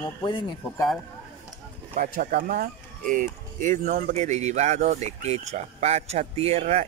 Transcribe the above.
Como pueden enfocar, Pachacamac es nombre derivado de quechua, Pacha, tierra,